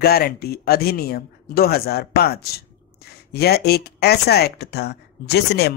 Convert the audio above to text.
Guarantee अधिनियम 2005। यह एक ऐसा एक्ट था जिसने